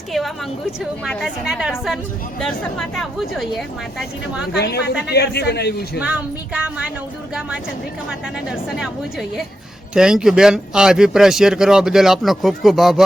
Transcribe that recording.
કહેવા માંગુ છું, માતાજીના દર્શન માટે આવવું જોઈએ. માતાજીને, મહાકાળી માતાના દર્શન, મા અંબિકા, મા નવદુર્ગા, મા ચંદ્રિકા માતાના દર્શને આવવું જોઈએ. Thank you બેન, આ અભિપ્રાય શેર કરવા બદલ આપનો ખૂબ ખૂબ આભાર.